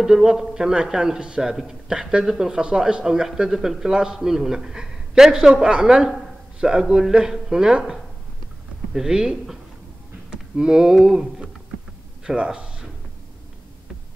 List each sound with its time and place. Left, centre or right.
0.0 s speech: centre